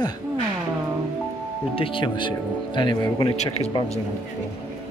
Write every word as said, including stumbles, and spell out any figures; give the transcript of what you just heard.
Oh. Ridiculous it was. Anyway, we're going to check his bags in on the room.